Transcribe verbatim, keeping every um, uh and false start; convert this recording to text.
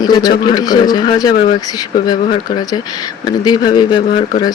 এটা চকলেট হিসেবে খাওয়া যায়, আবার ওয়্যাক্স হিসেবে ব্যবহার করা যায়, মানে দুইভাবেই ব্যবহার করা।